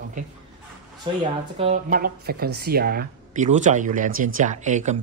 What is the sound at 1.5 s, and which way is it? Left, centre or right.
Speech, centre.